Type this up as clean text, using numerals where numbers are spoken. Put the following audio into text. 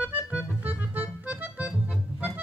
(no speech)